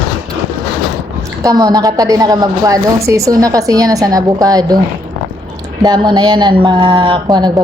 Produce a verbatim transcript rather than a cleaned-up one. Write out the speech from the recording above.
Kamo, nakatadi na ka avocado. Season na kasi yan sa avocado. Damo na yan ang mga kuha.